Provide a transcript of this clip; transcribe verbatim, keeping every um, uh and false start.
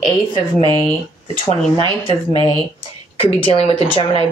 eighth of May, the twenty-ninth of May. Could be dealing with the Gemini.